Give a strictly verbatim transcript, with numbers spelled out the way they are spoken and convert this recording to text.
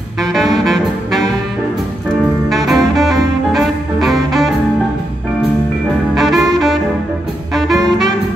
(no speech)